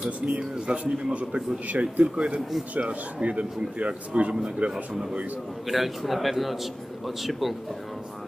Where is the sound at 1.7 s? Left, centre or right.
Right.